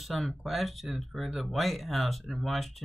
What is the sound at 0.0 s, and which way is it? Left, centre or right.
Speech, centre.